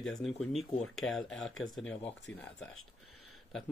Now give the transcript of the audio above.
Jegyeznünk, hogy mikor kell elkezdeni a vakcinázást. Tehát